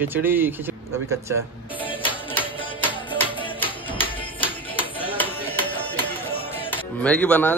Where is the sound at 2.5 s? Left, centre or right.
Centre.